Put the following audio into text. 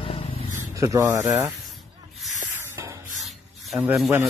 to dry it out. And then when